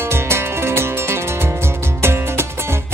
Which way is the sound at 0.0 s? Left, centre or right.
Right.